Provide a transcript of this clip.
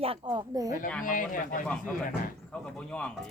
อยากออกเด้ ย่างมาวนเบิ่งแต่กล้องเขาก็บ่ย่องเลย